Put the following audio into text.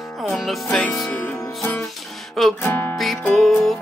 On the faces of people.